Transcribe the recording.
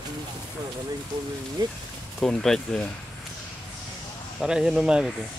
កូនរិចទេតែហ៊ានមកទេ។